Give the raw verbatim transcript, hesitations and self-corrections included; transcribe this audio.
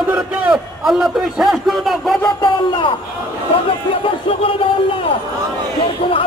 আল্লাহ তুমি শেষ করে দাও, গজব দাও আল্লাহ, গজব দিয়ে ধ্বংস করে দাও আল্লাহ। যেরকম।